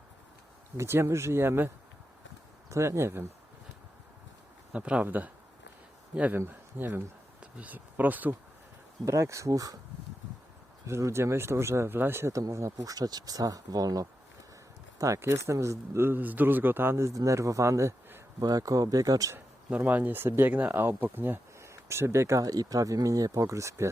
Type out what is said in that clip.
Gdzie my żyjemy, to ja nie wiem. Naprawdę. Nie wiem, nie wiem. To jest po prostu brak słów, że ludzie myślą, że w lesie to można puszczać psa wolno. Tak, jestem zdruzgotany, zdenerwowany, bo jako biegacz normalnie sobie biegnę, a obok mnie przebiega i prawie mnie nie pogryzł pies.